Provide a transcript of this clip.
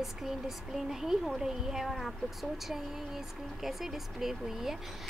Screen display नहीं हो रही है और आप लोग सोच रहे हैं ये स्क्रीन कैसे डिस्प्ले हुई है।